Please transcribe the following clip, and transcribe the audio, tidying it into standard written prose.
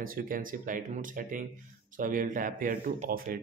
As you can see flight mode setting, so I will tap here to off it.